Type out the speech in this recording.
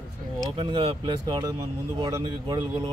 ఓపెన్గా ప్లేస్ కావడం, మనం ముందు పోవడానికి గోడలు.